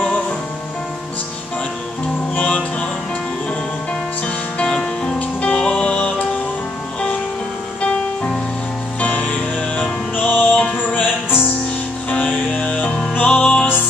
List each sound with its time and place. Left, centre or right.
4.6 s music: centre
7.8 s music: left
12.5 s music: left